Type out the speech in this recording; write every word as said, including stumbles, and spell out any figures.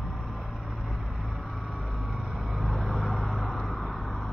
(no speech)